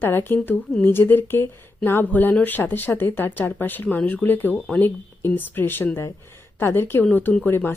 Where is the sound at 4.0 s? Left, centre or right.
Centre.